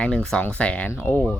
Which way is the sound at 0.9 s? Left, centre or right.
Left.